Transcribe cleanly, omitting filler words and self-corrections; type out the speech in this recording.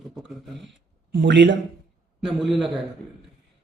पकडताना. मुलीला? नाही, मुलीला काय लागलेलं नाही.